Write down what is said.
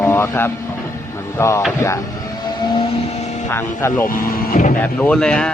ครับ มันก็จะ พังถล่มแบบนู้นเลยฮะ